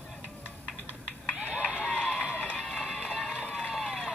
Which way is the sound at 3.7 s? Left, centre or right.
Centre.